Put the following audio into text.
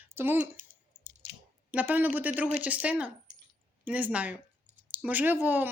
Тому, напевно, буде друга частина. Не знаю. Можливо,